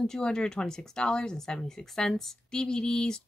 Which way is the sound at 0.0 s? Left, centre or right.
Centre.